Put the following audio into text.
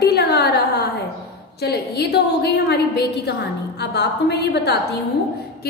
लगा रहा है। चले, ये तो हो गई हमारी बे की कहानी। अब आपको मैं ये बताती हूँ कि।